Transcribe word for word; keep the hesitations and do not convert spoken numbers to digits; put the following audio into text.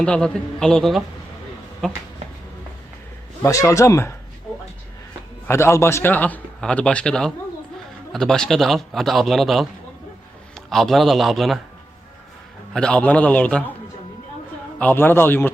Da al hadi. Al oradan al. Al. Başka alacak mı? Hadi al başka al. Hadi başka da al. Hadi başka da al. Hadi ablana da al. Ablana da al ablana. Hadi ablana da al oradan. Ablana da al yumurta.